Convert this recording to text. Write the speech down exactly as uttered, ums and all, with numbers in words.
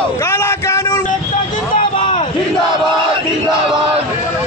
काला कानून एकता जिंदाबाद, जिंदाबाद, जिंदाबाद।